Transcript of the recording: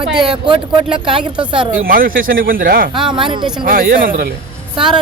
ಮತ್ತೆ ಕೋಟಿ ಕೋಟಿ ಲೆಕ್ಕ ಆಗಿರ್ತಾವ ಸರ್. ಈಗ ಮಾನ್ವಿ ಸ್ಟೇಷನ್ಗೆ ಬಂದಿರಾ? ಹಾ, ಮಾನ್ವಿ ಸ್ಟೇಷನ್. ಏನಂದ್ರಲ್ಲಿ? ಸರ್?